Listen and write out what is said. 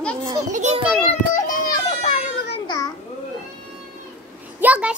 Lagay mo muna natin para maganda. Yo guys!